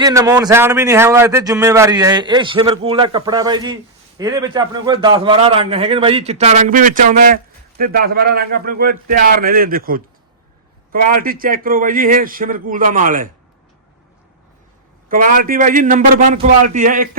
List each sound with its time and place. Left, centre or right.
0.0 s a man's voice: centre
15.1 s a man's voice: right